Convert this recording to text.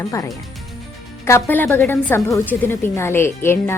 പറയാൻ. കപ്പലപകടം സംഭവിച്ചതിനു പിന്നാലെ എണ്ണ